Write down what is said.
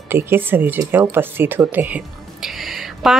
के सभी जगह उपस्थित होते हैं।